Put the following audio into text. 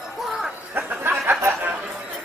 Fuck!